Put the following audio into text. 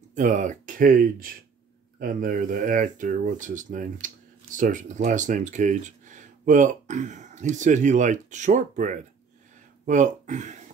Cage on there, the actor, what's his name? Last name's Cage. Well, he said he liked shortbread. Well,